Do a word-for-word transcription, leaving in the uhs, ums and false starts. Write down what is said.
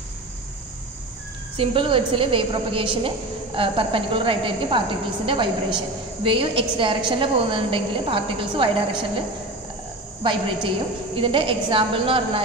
Simple വേർഡ്സിൽ wave propagation perpendicular ആയിട്ടായിരിക്കും പാർട്ടിക്കിൾസിന്റെ vibration. Wave X ഡയറക്ഷനിൽ പോകുന്നുണ്ടെങ്കിൽ പാർട്ടിക്കിൾസ് വൈ ഡയറക്ഷനിൽ വൈബ്രേറ്റ് ചെയ്യും. ഇതിന്റെ എക്സാമ്പിൾ എന്ന് പറഞ്ഞാൽ.